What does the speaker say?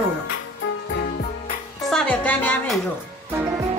肉，撒点干面粉肉。